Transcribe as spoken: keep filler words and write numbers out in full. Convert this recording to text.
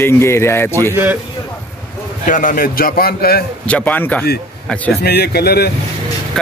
देंगे रियायत। ये और ये क्या नाम है, जापान का है। जापान का। जी। अच्छा, इसमें ये कलर है।